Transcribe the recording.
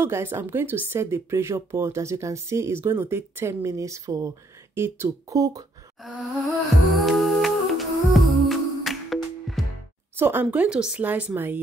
So guys, I'm going to set the pressure pot. As you can see, it's going to take 10 minutes for it to cook. So I'm going to slice my